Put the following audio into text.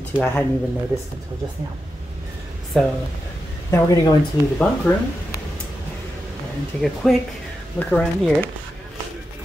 I hadn't even noticed until just now. So now we're going to go into the bunk room and take a quick look around here.